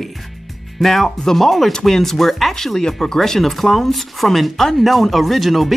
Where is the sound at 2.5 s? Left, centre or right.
Centre.